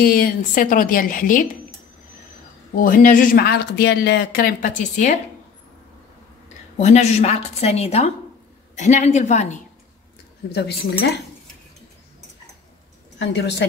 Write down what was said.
نص لتر ديال الحليب، وهنا جوج معالق ديال crème pâtissière، وهنا جوج معالق سنيده، هنا عندي ال vanille. نبداو بسم الله. غنديرو.